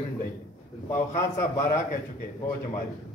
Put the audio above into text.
नहीं। खान साहब बारहा कह चुके हैं फौज हमारी।